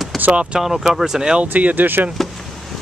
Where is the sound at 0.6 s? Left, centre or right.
Centre.